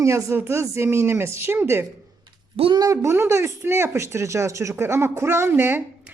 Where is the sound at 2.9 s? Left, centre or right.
Right.